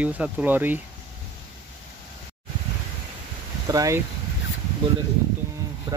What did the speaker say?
Satu lori. Try boleh untung berapa.